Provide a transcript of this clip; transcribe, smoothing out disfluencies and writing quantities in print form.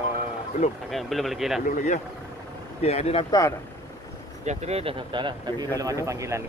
Belum. Belum lagi lah. Belum lagi lah. Okey, ada daftar tak? Sejahtera dah daftar lah, tapi belum ada panggilan.